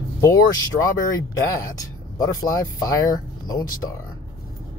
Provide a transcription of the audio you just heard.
Boar, Strawberry, Bat, Butterfly, Fire, Lone Star.